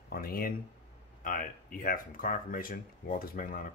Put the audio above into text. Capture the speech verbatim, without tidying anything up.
On the end, uh, you have some car information, Walthers Mainline.